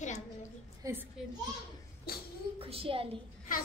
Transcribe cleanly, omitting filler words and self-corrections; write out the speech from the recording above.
खुशी आली.